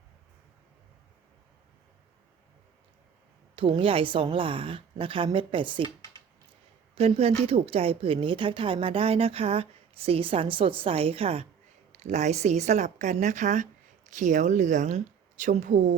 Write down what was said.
ถุงใหญ่2หลานะคะ เม็ด80เพื่อนๆที่ถูกใจผืนนี้ทักทายมาได้นะคะ สีสันสดใสค่ะ หลายสีสลับกันนะคะ เขียวเหลือง ชมพู